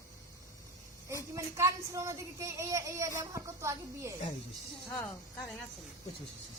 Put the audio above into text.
এই কি মানে কারেন্ট ছিল না দেখে কে এই এই ব্যবহার করতো আগে বিয়ে? হ্যাঁ, কারেন্ট আছে। বুঝছি।